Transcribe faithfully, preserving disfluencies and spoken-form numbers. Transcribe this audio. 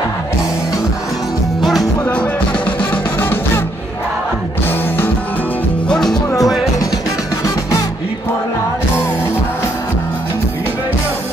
Por Pudahuel, por Pudahuel y por la loma. Y veía.